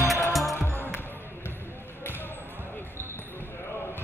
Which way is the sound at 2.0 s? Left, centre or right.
Left.